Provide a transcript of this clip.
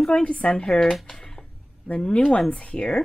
I'm going to send her the new ones here.